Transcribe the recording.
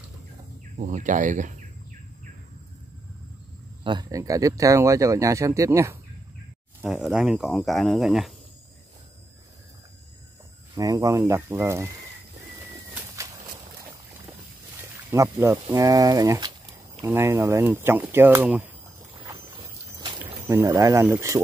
Ủa, nó chạy kìa. Rồi, đến cái tiếp theo quay cho cả nhà xem tiếp nhé. Rồi, ở đây mình có một cái nữa cả nhà. Ngày hôm qua mình đặt là ngập lợp nha cả nhà. Hôm nay nó lên trọng chơ luôn rồi. Mình ở đây là nước suối.